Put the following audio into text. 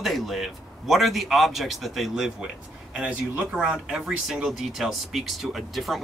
They live, what are the objects that they live with? And as you look around, every single detail speaks to a different